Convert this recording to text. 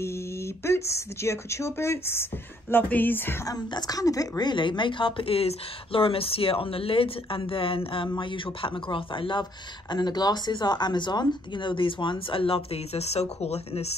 Boots, the Geocouture boots. Love these. That's kind of it really. Makeup is Laura Mercier on the lid, and then my usual Pat McGrath that I love. And then the glasses are Amazon. You know these ones. I love these. They're so cool. I think they're